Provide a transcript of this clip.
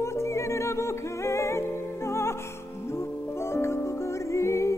Tiene la bocchetta, nu poco poco.